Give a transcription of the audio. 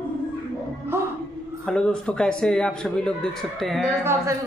Hello दोस्तों, कैसे हैं आप सभी लोग? देख सकते हैं।